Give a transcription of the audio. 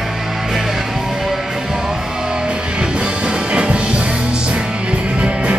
(no speech)